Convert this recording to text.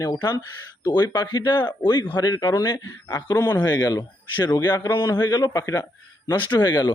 ওঠান, তো ওই পাখিটা ওই ঘরের কারণে আক্রমণ হয়ে গেল, সে রোগে আক্রমণ হয়ে গেল, পাখিটা নষ্ট হয়ে গেল।